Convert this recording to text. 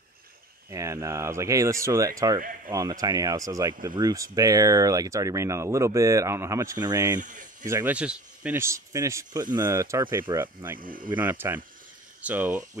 And I was like, hey, let's throw that tarp on the tiny house. I was like, the roof's bare, like it's already rained on a little bit. I don't know how much it's gonna rain. He's like, let's just finish putting the tarp paper up. I'm like, we don't have time. So we